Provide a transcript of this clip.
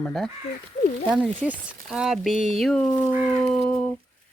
നമ്മുടെ this is Abiyu.